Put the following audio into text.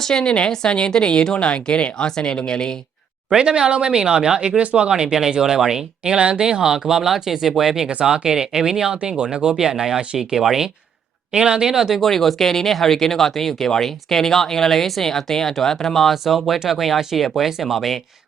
8နှစ်နဲ့စံချိန်သစ်တွေရေးထိုးနိုင်ခဲ့တဲ့အာဆင်နယ်လူငယ်လေး။ပရိသတ်များအားလုံးပဲမင်္ဂလာများ။ Agris Sport ကနေပြန်လည်ကြိုလိုက်ပါတယ်။အင်္ဂလန်အသင်းဟာကမ္ဘာဖလားခြေစစ်ပွဲအဖြစ်ကစားခဲ့တဲ့အယ်ဘေးနီးယားအသင်းကို2ဂိုးပြတ်အနိုင်ရရှိခဲ့ပါတယ်။အင်္ဂလန်အသင်းအတွက်သွင်းဂိုးတွေကိုစကယ်လီနဲ့ဟယ်ရီကိန်းတို့ကသွင်းယူခဲ့ပါတယ်။စကယ်လီကအင်္ဂလန်လက်ရွေးစင်အသင်းအတွက်ပထမဆုံးပွဲထွက်ခွင့်ရရှိတဲ့ပွဲစဉ်မှာပဲ။